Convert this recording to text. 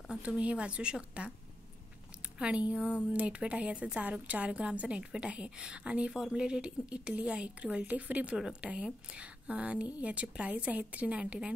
तुम्ही हे वाचू शकता. आणि नेटवेट आहे याचं 4 ग्रामचं नेटवेट आहे आणि फॉर्म्युलेटेड इन इटली आहे, cruelty free product आहे आणि याची प्राईस आहे 399.